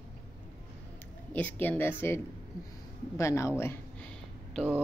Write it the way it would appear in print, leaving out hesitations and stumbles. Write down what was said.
इसके अंदर से बना हुआ है। तो।